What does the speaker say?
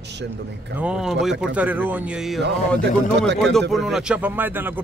Scendono in campo. No, voglio portare rogne io, no, dico il nome, poi dopo non acciappa mai dalla.